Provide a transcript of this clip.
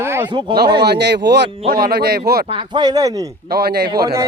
เราว่าใหญ่โพด เพราะว่าเราใหญ่โพด ปากไฟเลยนี่ เราว่าใหญ่โพด